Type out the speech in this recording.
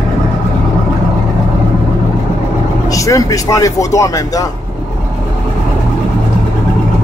Je filme puis je prends les photos en même temps.